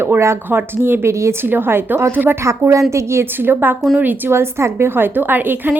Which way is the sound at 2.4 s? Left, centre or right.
Right.